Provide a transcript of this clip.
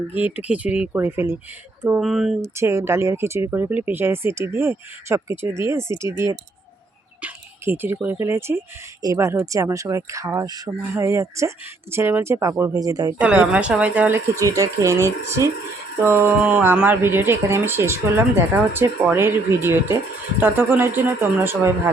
গিয়ে একটু খিচুড়ি করে ফেলি। তো ডালিয়ার খিচুড়ি করে ফেলি, প্রেশারে সিটি দিয়ে সব কিছু দিয়ে সিটি দিয়ে খিচুড়ি করে ফেলেছি। এবার হচ্ছে আমরা সবাই খাওয়ার সময় হয়ে যাচ্ছে। তো ছেলে বলছে পাঁপড় ভেজে দাও। চলো আমরা সবাই তাহলে খিচুড়িটা খেয়ে নিচ্ছি। তো আমার ভিডিওটা এখানে আমি শেষ করলাম, দেখা হচ্ছে পরের ভিডিওতে। ততক্ষণের জন্য তোমরা সবাই ভালো।